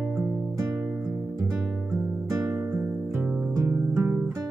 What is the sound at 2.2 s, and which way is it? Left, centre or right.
Music, right.